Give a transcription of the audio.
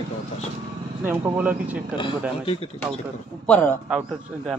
नहीं, हमको बोला कि चेक करने को डैमेज। ठीक है, ठीक है, आउटर ऊपर। आउटर।